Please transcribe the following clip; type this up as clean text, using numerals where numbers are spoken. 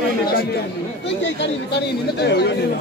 Kanini kanini.